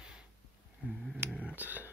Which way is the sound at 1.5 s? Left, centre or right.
Centre.